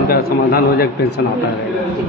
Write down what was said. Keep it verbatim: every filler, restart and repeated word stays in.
का समाधान हो जाए, पेंशन आता रहेगा।